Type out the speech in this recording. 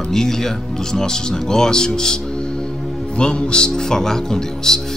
Família, dos nossos negócios. Vamos falar com Deus.